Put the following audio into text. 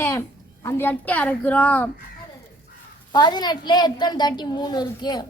அந்த 8 இறக்குறோம். 18ல எத்தனை தாட்டி 3 இருக்கு?